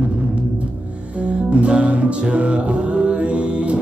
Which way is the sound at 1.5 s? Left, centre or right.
Right.